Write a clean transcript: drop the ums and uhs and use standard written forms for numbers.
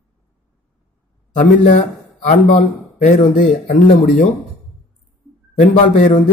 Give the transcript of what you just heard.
தமிழில் ஆண்பால் பெயர் வந்து அன்ல முடியும், பெண்பால் பெயர் வந்து.